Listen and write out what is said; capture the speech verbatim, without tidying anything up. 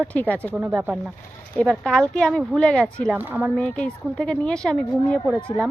ঠিক আছে, কোনো ব্যাপার না। এবার কালকে আমি ভুলে গেছিলাম, আমার মেয়েকে স্কুল থেকে নিয়ে এসে আমি ঘুমিয়ে পড়েছিলাম।